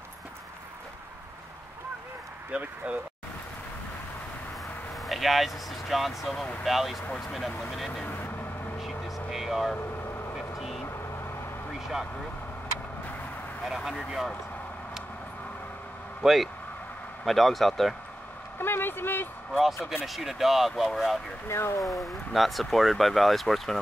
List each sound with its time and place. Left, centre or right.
2.5 s speech: right
5.0 s speech: centre
13.7 s speech: centre
16.2 s speech: centre
18.6 s speech: left
19.9 s speech: centre
21.5 s speech: left
21.8 s speech: centre